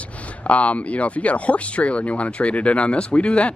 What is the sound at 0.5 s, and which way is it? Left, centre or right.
Speech, left.